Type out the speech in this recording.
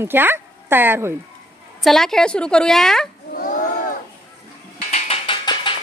संख्या तयार होईल. चला खेळ सुरू करूया.